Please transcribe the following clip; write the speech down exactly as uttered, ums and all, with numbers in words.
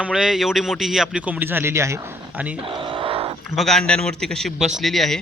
त्यामुळे एवढी मोठी ही आपली कोंबडी झालेली आहे. आणि बघा, अंड्यांवरती कशी बसलेली आहे.